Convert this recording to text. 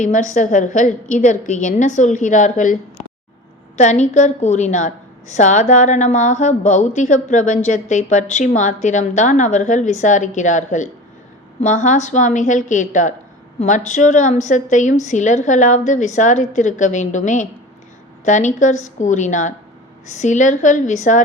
விமர்சகர்கள் இதற்கு என்ன சொல்கிறார்கள்? தனிக்கர் கூறினார், சாதாரணமாக பௌதிகப் பிரபஞ்சத்தைப் பற்றி மாத்திரம்தான் அவர்கள் விசாரிக்கிறார்கள். மகாசுவாமிகள் கேட்டார், மற்றொரு அம்சத்தையும் சிலர்களாவது விசாரித்திருக்க வேண்டுமே? தனிக்கர் கூறினார், சிலர்கள்.